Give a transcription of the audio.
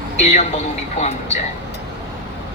일련번호 미포함 문제.